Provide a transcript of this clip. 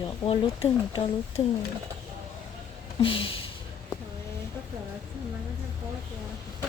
Ua lub twg mus rau lub twg.